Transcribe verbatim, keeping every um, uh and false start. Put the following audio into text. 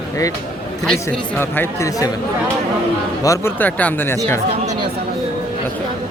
Eight three five three seven. ভরপুর তো একটা আমদানি আজকে। আজকে আমদানি আছে। আচ্ছা।